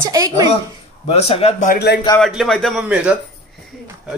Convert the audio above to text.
एक मिनिट. मला सगळ्यात भारी लाईन काय वाटली माहितीये मम्मी याच्यात?